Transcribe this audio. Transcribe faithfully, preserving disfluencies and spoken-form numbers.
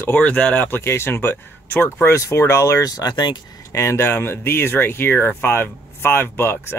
Or that application, but Torque Pro's four dollars, I think, and um, these right here are five five bucks.